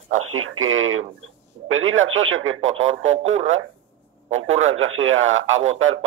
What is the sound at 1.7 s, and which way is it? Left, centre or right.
Speech, right.